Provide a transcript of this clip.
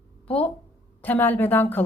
Bu temel beden.